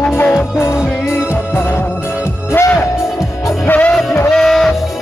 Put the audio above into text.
Won't believe about. Yeah, I love you.